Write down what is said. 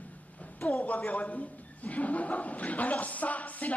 Pauvre Véronique. Alors ça, c'est la